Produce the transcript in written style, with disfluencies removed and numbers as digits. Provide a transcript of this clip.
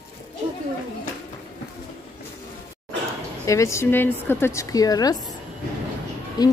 Çok yoruldum. Evet, şimdi en üst kata çıkıyoruz.